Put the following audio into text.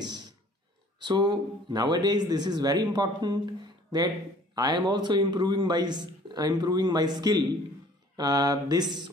So nowadays this is very important that I am also improving my skill. This